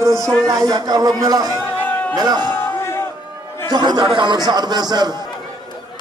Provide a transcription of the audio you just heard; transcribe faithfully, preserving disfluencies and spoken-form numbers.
Rasulaay. Jàkkaarloog Melax Melax. Joxal ma jàkkaarloog sa adversaire.